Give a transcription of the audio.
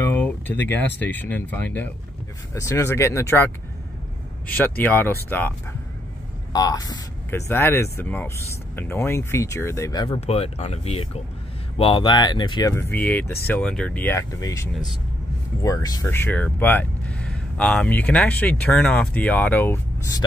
Go to the gas station and find out. As soon as I get in the truck, shut the AutoStop off, because that is the most annoying feature they've ever put on a vehicle. Well, that, and if you have a V8, the cylinder deactivation is worse for sure. But you can actually turn off the auto stop.